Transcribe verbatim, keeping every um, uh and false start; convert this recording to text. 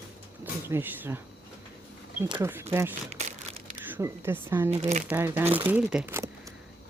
otuz beş lira. Mikrofiber şu desenli bezlerden değil de.